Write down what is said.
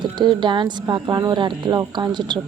Dance பார்க்கலான்னு ஒரு இடத்துல உட்காந்துட்டு.